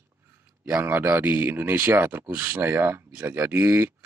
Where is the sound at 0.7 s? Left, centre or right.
Right.